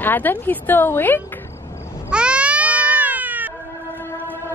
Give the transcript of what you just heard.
Adam, he's still awake?